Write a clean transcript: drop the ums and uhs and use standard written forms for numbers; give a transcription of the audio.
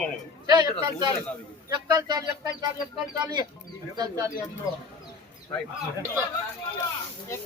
છે 41 40, 41 40, 41 40, 41 40, 41 40.